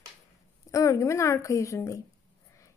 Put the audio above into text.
Örgümün arka yüzündeyim.